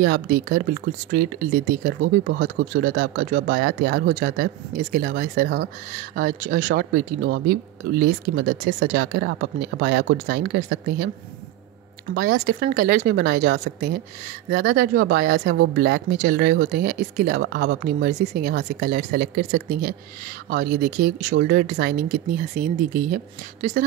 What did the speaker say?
आप देकर बिल्कुल स्ट्रेट ले देकर वो भी बहुत खूबसूरत आपका जो अबाया तैयार हो जाता है। इसके अलावा इस तरह शॉर्ट पेटी नुमा भी लेस की मदद से सजाकर आप अपने अबाया को डिज़ाइन कर सकते हैं। Abayas different colours में बनाए जा सकते हैं। ज़्यादातर जो अबायास हैं वो ब्लैक में चल रहे होते हैं। इसके अलावा आप अपनी मर्ज़ी से यहाँ से कलर सेलेक्ट कर सकती हैं। और ये देखिए शोल्डर डिज़ाइनिंग कितनी हसीन दी गई है। तो इस तरह।